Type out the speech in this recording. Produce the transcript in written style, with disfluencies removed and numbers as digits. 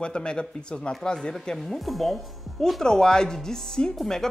50 megapixels na traseira, que é muito bom, ultra wide de 5 megapixels.